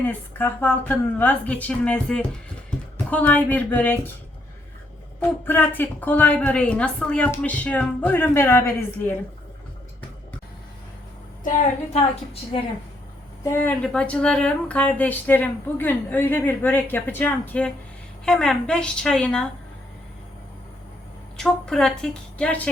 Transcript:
Kahvaltının vazgeçilmezi kolay bir börek. Bu pratik kolay böreği nasıl yapmışım? Buyurun beraber izleyelim. Değerli takipçilerim, değerli bacılarım, kardeşlerim, bugün öyle bir börek yapacağım ki hemen 5 çayına çok pratik, gerçekten.